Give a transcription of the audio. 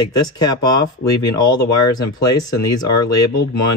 Take this cap off, leaving all the wires in place, and these are labeled 1,